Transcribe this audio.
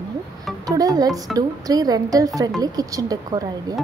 Today let's do 3 rental friendly kitchen decor idea.